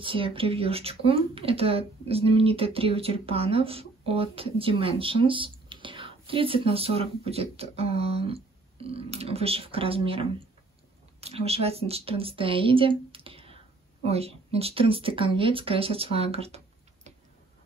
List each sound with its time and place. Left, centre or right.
0.0 s a woman's voice: centre